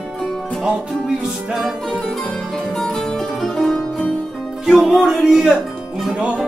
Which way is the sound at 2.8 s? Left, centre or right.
Centre.